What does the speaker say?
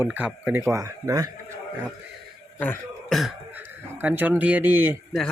คนขับกันดีกว่านะครับ อ่ะ กันชน TRD นะ